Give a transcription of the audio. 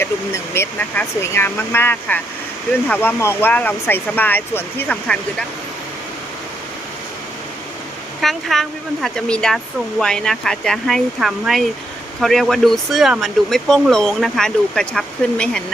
กระดุม1เม็ดนะคะ สวยงามมากๆค่ะพี่บรรทาว่ามองว่าเราใส่สบายส่วนที่สำคัญคือด้าน ข้างๆพี่บรรทาจะมีดัดทรงไว้นะคะ จะให้ทำให้เขาเรียกว่าดูเสื้อมันดูไม่โป้งโลงนะคะ ดูกระชับขึ้นไม่เห็น